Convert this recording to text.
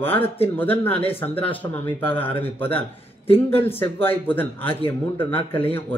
வாரத்தின் முதல் நாளே சந்திராஷ்டம அமைப்பாக ஆரம்பிப்பதால் திங்கள், செவ்வாய், புதன் ஆகிய 3 நாட்களையும் ஒரு